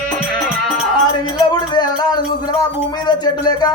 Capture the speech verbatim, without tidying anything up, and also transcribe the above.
ఆడి villa పుడితే ఎలాడు చూసినవా భూమి మీద చెట్టు లేక.